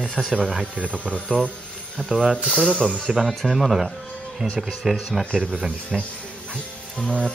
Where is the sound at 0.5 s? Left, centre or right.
Right.